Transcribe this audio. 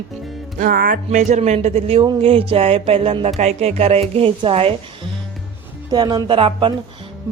8 measurement ते लिहून घ्यायचे आहे. पहिल्यांदा काय काय घ्यायचं आहे. त्यानंतर आपण.